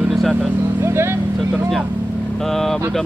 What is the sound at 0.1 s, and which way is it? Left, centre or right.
Vehicle, centre.